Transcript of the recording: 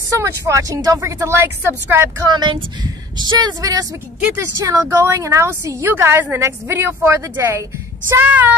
So much for watching. Don't forget to like, subscribe, comment, share this video so we can get this channel going, and I will see you guys in the next video for the day. Ciao!